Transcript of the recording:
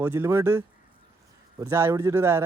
കോച്ചിൽ പോയിട്ട് ഒരു ചായ കുടിച്ചിട്ട് നേരെ.